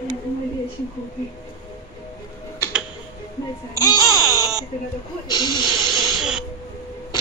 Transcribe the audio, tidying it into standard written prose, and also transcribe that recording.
囥佇你的身躯边，哪会知影，伊转来就看著阮两个查某。